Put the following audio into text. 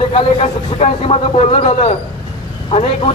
काल एका शिक्षकांशी माझं बोलणं झालं. अनेक.